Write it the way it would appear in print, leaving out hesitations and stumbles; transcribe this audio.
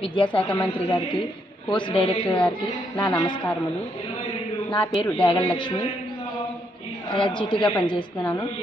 విద్యాశాఖ మంత్రి గారికి, కోర్సు డైరెక్టర్ గారికి నా నమస్కారములు. నా పేరు డేగల లక్ష్మి, ఎస్జిటిగా పనిచేస్తున్నాను.